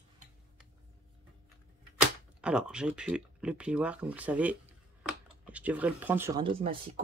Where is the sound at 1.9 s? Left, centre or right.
Centre.